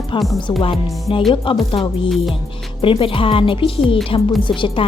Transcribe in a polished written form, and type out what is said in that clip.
พรพรหมสุวรรณ นายกอบตเวียง เป็นประธานในพิธีทำบุญสืบชะตา